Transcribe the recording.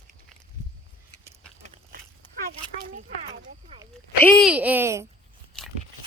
ถ่ายกับใครไม่ถ่ายไปถ่าย พี่เอง